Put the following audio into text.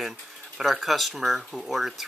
But our customer who ordered